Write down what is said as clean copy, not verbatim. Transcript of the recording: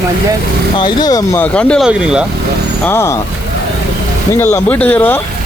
மஞ்சள். இது கண்டுகளை வைக்கிறீங்களா? நீங்கள் வீட்டை செய்கிறதா?